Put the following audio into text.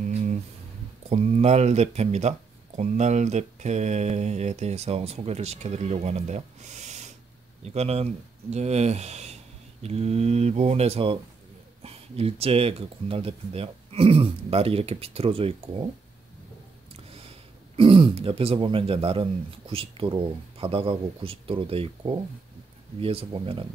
곤날대패입니다. 곤날대패에 대해서 소개를 시켜드리려고 하는데요. 이거는 이제 일본에서 일제 그 곤날대패인데요. 날이 이렇게 비틀어져 있고 옆에서 보면 이제 날은 90도로 바닥하고 90도로 돼 있고 위에서 보면은